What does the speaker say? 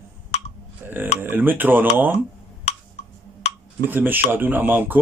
المترونوم مثل ما تشاهدون امامكم.